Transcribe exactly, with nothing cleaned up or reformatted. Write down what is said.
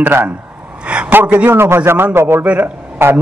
Vendrán. Porque Dios nos va llamando a volver a